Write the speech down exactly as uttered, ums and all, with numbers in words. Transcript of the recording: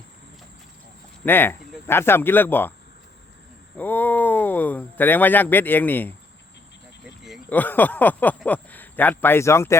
แน่ตัดซ้ำกินเลิกบ่ โอ้แสดงว่ายักเบ็ดเองนี่ เบ็ดเอง โอ้โห จัดไปสองแต้ม.